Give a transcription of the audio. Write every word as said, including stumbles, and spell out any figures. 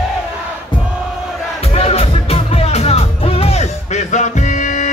Mes amis.